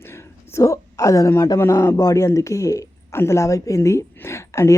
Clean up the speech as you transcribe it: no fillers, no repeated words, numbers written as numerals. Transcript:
So అదనమాట మన body, అందుకే అంత లావ్ అయిపోయింది. అండ్.